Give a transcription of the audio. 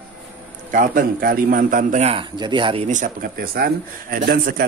Kalteng, Kalimantan Tengah. Jadi hari ini saya pengetesan dan sekali.